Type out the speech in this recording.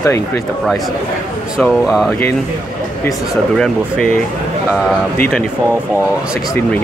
Increase the price. So again, this is a durian buffet, D24 for 16 ringgit.